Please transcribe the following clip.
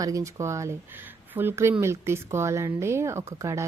మరిగించుకోవాలి. Full cream milk తీసుకోవాలండి. ఒక కడాయి.